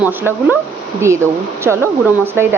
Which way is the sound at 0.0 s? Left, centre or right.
Centre.